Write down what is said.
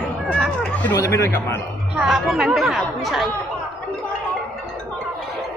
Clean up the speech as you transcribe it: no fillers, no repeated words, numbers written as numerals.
พี่โน้ตจะไม่เดินกลับมาเหรอ พาพวกนั้นไปหาผู้ชาย